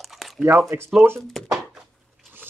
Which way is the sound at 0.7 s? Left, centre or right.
Right.